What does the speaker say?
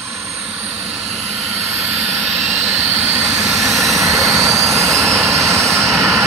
(no speech)